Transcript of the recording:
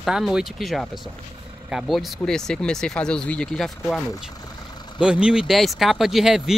Tá à noite aqui já, pessoal. Acabou de escurecer, comecei a fazer os vídeos aqui, já ficou à noite. 2010, capa de revista.